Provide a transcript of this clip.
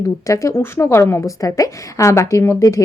দুধটাকে উষ্ণ গরম অবস্থাতে বাটির মধ্যে ঢেলে।